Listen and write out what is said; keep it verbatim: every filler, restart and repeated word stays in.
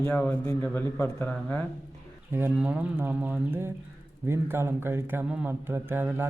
ஐயா வந்து இங்கே வெளிப்படுத்துகிறாங்க. இதன் மூலம் நாம் வந்து வீண் காலம் கழிக்காமல் மற்ற தேவையில்லாத.